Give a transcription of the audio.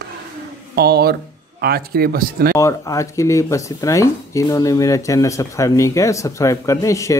और आज के लिए बस इतना ही। जिन्होंने मेरा चैनल सब्सक्राइब नहीं किया सब्सक्राइब कर दें, शेयर।